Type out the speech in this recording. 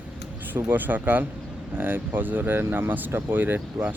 শুভ সকাল। এই ফজরের নামাজটা পড়ে একটু।